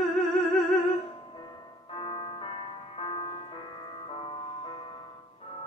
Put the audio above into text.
(no speech)